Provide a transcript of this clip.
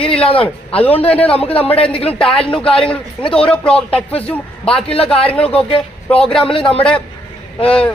ഇല്ല എന്നാണ്. അതുകൊണ്ട് തന്നെ നമുക്ക് നമ്മുടെ എന്തെങ്കിലും ടാലന്റും കാര്യങ്ങളും ഇങ്ങനത്തെ ഓരോ ടെക് ഫെസ്റ്റും ബാക്കിയുള്ള കാര്യങ്ങൾക്കൊക്കെ പ്രോഗ്രാമിൽ നമ്മുടെ